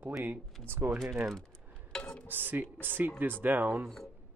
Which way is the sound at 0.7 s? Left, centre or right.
Right.